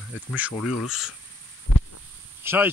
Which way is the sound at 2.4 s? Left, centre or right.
Centre.